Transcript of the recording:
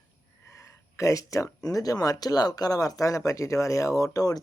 കഷ്ടം. എന്നിട്ട് മറ്റുള്ള ആൾക്കാരുടെ ഭർത്താവിനെ പറ്റിയിട്ട് പറയാ ഓട്ടോ.